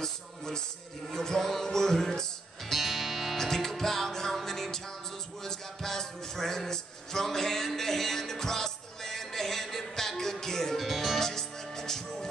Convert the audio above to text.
Someone said in your own words. I think about how many times those words got passed through friends, from hand to hand across the land to hand it back again. Just like the truth.